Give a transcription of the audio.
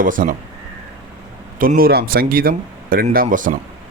வசனம். 90ஆம் சங்கீதம் 2ஆம் வசனம்.